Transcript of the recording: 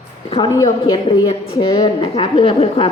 เขานิยมเขียนเรียนเชิญนะคะ เพื่อความ